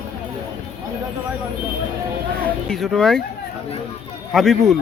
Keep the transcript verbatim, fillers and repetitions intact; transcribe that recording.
কি ছোট ভাই? হাবিবুল।